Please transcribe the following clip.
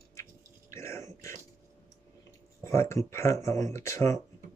Get out. Quite compact, that one at the top.